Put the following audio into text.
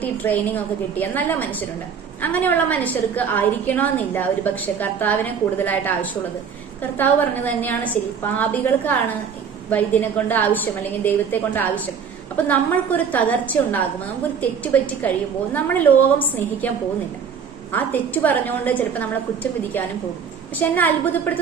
Training ഒക്കെ കിട്ടിയ നല്ല മനുഷ്യരുണ്ട്. അങ്ങനെയുള്ള മനുഷ്യർക്ക് ആയിരിക്കണമെന്നില്ല ഒരു പക്ഷെ കർത്താവിനെ കൂടുതലായിട്ട് ആവശ്യമുള്ളത്. കർത്താവ് പറഞ്ഞത് തന്നെയാണ് ശരി. പാപികൾക്കാണ് വൈദ്യനെ കൊണ്ട് ആവശ്യം, അല്ലെങ്കിൽ ദൈവത്തെ കൊണ്ട് ആവശ്യം. അപ്പൊ നമ്മൾക്കൊരു തകർച്ച ഉണ്ടാകുമ്പോൾ, നമുക്കൊരു തെറ്റ് പറ്റി കഴിയുമ്പോൾ നമ്മളെ ലോകം സ്നേഹിക്കാൻ പോകുന്നില്ല. ആ തെറ്റ് പറഞ്ഞുകൊണ്ട് ചിലപ്പോൾ നമ്മളെ കുറ്റം വിധിക്കാനും പോകും. പക്ഷെ എന്നെ അത്ഭുതപ്പെടുത്തുന്ന